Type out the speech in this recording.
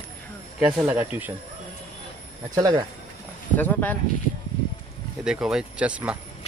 कैसा लगा ट्यूशन? अच्छा लग रहा है? चश्मा पहन, ये देखो भाई चश्मा।